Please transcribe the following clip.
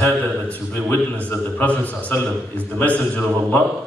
That you bear witness that the Prophet ﷺ is the messenger of Allah.